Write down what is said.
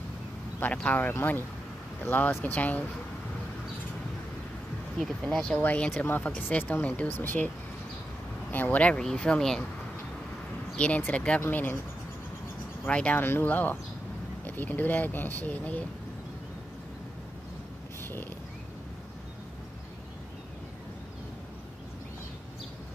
By the power of money. The laws can change. If you can finesse your way into the motherfucking system and do some shit and whatever, you feel me? And get into the government and write down a new law. If you can do that, then shit, nigga. Shit.